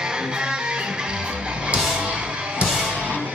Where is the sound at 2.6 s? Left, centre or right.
Centre.